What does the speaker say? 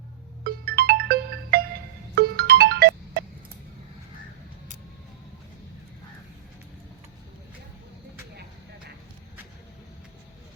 (no speech)